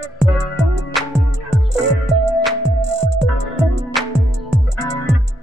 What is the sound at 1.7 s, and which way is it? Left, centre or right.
Music, right.